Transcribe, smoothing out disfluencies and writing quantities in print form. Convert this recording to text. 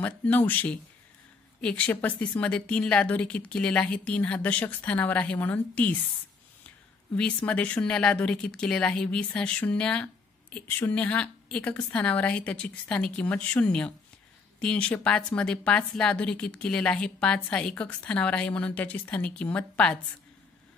900. 135मध्ये 3ला अधोरेखित केलेला आहे, 3 हा दशक स्थानावर आहे म्हणून 30. 20मध्ये 0ला अधोरेखित केलेला आहे, 20 हा 0 हा एकक स्थानावर आहे, त्याची स्थानिक किंमत 0. 305मध्ये 5ला अधोरेखित केलेला आहे, 5 हा एकक स्थानावर आहे म्हणून त्याची स्थानिक किंमत 5.